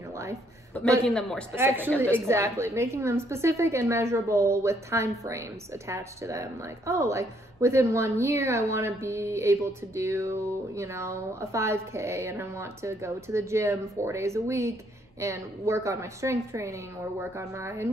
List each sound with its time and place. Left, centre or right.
1.0 s a man's voice: centre
1.5 s a woman's voice: centre